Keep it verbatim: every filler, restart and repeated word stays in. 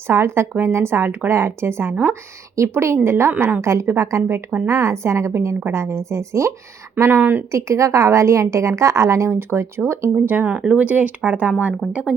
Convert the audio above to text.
Salt తక్కువైందని salt కూడా add చేశాను. ఇప్పుడు ఇందులో మనం కలిపి పక్కన పెట్టుకున్న శనగపిండిని కూడా వేసేసి, మనం థిక్గా కావాలి అంటే కనుక అలానే ఉంచుకోవచ్చు. ఇంకొంచెం లూజ్గా ఇష్టపడతాము అనుకుంటే కొంచెం.